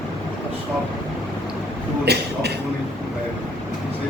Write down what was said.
আর সব ফুল সব গুণে।